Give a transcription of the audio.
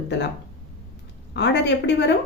Order எப்படி வரும்?